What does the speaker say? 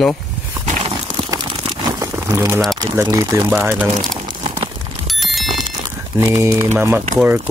No? Medyo malapit lang dito yung bahay ni Mama Cor.